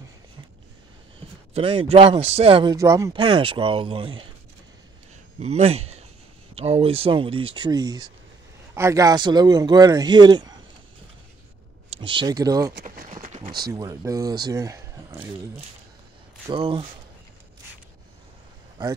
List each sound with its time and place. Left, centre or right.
1.5 s a man's voice: right
5.4 s a man's voice: right
11.9 s speech: right
12.8 s a sound: right
13.5 s speech: centre
16.4 s a man's voice: centre